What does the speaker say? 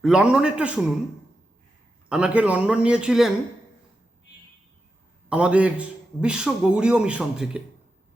লন্ডনেরটা শুনুন। আমাকে লন্ডন নিয়েছিলেন আমাদের বিশ্ব গৌড়ীয় মিশন থেকে।